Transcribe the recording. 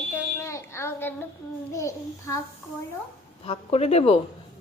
আমাকে ভাগ করো। ভাগ করে দেব।